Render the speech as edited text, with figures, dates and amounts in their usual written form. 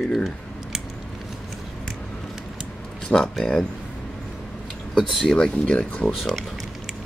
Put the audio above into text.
It's not bad. Let's see if I can get a close-up.